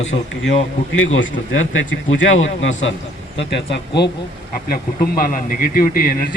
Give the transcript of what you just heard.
असो किंवा कुठली गोष्ट, जर त्याची पूजा होत नसेल तर त्याचा कोप आपल्या कुटुंबाला, निगेटिव्हिटी एनर्जी.